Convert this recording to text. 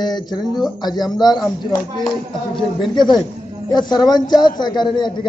चिरंजीव आजी आमदार आमचे भावकी अतुल बेनके साहेब या सर्वांच्या सहकार्याने या ठिकाणी.